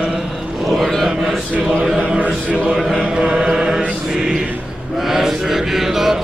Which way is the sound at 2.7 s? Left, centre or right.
Centre.